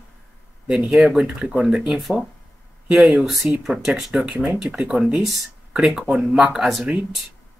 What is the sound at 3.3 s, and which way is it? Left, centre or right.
Speech, centre.